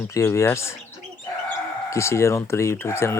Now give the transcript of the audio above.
প্রিয় ভিউয়ার্স, কৃষিজার অন্তরে YouTube channel.